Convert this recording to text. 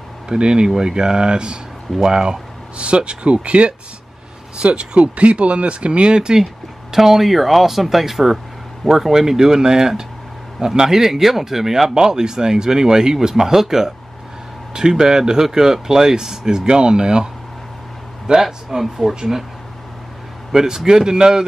But anyway, guys, wow. Such cool kits. Such cool people in this community. Tony, you're awesome. Thanks for working with me doing that. Now, he didn't give them to me. I bought these things. But anyway, he was my hookup. Too bad the hookup place is gone now. That's unfortunate. But it's good to know.